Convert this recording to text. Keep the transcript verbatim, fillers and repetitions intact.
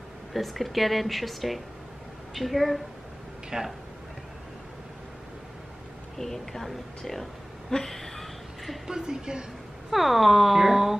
This could get interesting. Did you hear? Cat. He can come too. Pussycat. Aww.